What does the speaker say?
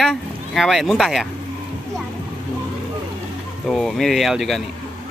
Ngapain? Muntah ya? Iya. Tuh, Miriel juga nih.